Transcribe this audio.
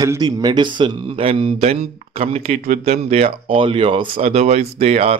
Healthy medicine and then communicate with them, they are all yours. Otherwise, they are